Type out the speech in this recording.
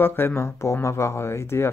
Quand même, hein, pour m'avoir aidé à